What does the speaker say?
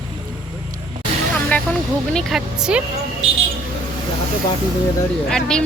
আমরা এখন ঘুগনি খাচ্ছি হাতে বাটি নিয়ে দাঁড়িয়ে আর ডিম।